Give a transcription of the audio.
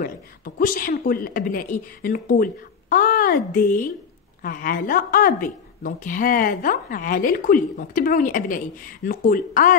Donc واش راح نقول لابنائي؟ نقول AD على AB. Donc هذا على الكل. Donc تبعوني أبنائي، نقول.